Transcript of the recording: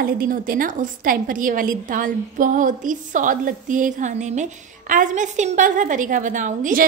वाले दिन होते हैं ना, उस टाइम पर ये वाली दाल बहुत ही स्वाद लगती है खाने में। आज मैं सिंपल सा तरीका बताऊंगी।